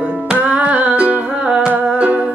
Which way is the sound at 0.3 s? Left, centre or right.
Centre.